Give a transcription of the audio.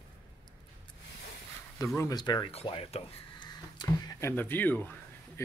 The room is very quiet though, and the view